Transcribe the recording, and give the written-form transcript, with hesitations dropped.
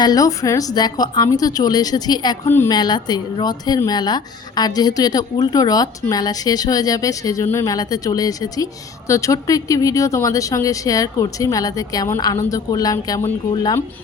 Hello friends, দেখো আমি তো চলে এসেছি এখন মেলাতে, রথের মেলা। আর যেহেতু এটা উল্টো রথ, মেলা শেষ হয়ে যাবে সেজন্যই মেলাতে চলে এসেছি। তো ছোট্ট একটি ভিডিও তোমাদের সঙ্গে শেয়ার করছি, মেলাতে কেমন আনন্দ করলাম, কেমন ঘুরলাম।